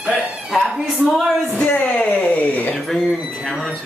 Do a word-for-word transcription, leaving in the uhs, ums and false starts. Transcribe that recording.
Hey! Happy S'mores Day! You're bringing camera to